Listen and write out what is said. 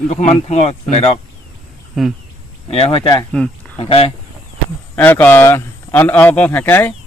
Dukhu man thango chwrai rok. Ya hoita. Hwnkhe eko obo hwnkhe.